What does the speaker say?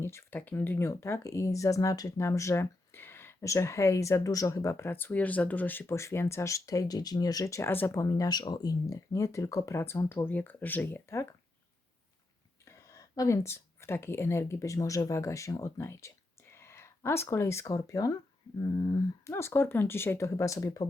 W takim dniu, tak? I zaznaczyć nam, że hej, za dużo chyba pracujesz, za dużo się poświęcasz tej dziedzinie życia, a zapominasz o innych. Nie tylko pracą człowiek żyje, tak? No więc w takiej energii być może waga się odnajdzie. A z kolei skorpion, no skorpion dzisiaj to chyba sobie